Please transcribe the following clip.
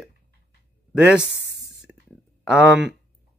This,